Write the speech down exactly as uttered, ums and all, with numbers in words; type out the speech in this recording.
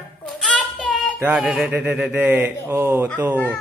Dah, dede, dede, dede. Oh, tuh.